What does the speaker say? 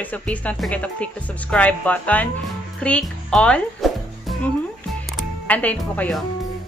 So please don't forget to click the subscribe button. Click all. Antayin ko po kayo.